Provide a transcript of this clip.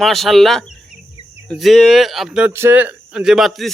মাশাআল্লাহ, যে আপনি হচ্ছে যে বাচ্চা।